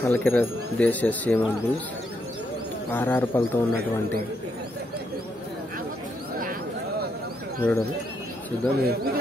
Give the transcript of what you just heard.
అలకెర దేశ సీమ bulls RR పళ్ళతో ఉన్నటువంటి దూడలు చూద్దాం.